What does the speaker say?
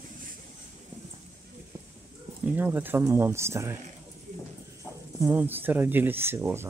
Ну вот вам монстры. Монстра делициоза.